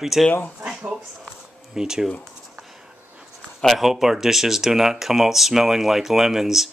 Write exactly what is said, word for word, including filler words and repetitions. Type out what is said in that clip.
Tail? I hope so. Me too. I hope our dishes do not come out smelling like lemons.